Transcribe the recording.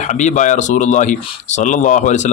ഹബീബായ റസൂലുള്ളാഹി സ്വല്ലല്ലാഹു അലൈഹി വസല്ലം.